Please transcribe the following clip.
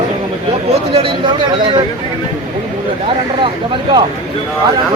പോത്തിന്റെ ഇടയിൽ എവിടെയാണ്?